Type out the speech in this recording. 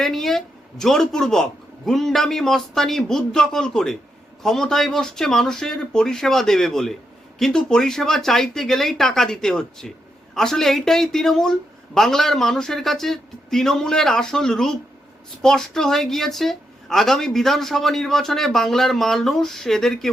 নিয়ে জোরপূর্বক গুন্ডামি মস্তানি বুথ দখল করে ক্ষমতায় বসছে মানুষের পরিষেবা দেবে বলে, কিন্তু পরিষেবা চাইতে গেলেই টাকা দিতে হচ্ছে। আসলে এইটাই তৃণমূল। বাংলার মানুষের কাছে তৃণমূলের আসল রূপ স্পষ্ট হয়ে গিয়েছে। আগামী বিধানসভা নির্বাচনে বাংলার মানুষ এদেরকে।